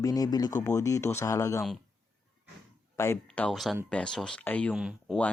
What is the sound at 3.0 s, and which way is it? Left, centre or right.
Speech, left.